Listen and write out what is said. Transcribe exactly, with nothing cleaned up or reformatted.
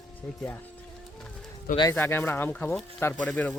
সেই টেস্ট। তো গাইস, আগে আমরা আম খাবো, তারপরে বেরোবো।